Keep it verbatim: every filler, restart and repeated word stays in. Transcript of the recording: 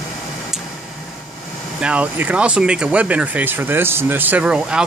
Now, you can also make a web interface for this, and there's several out